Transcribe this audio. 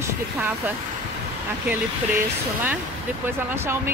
Que tava aquele preço lá, depois ela já aumentou.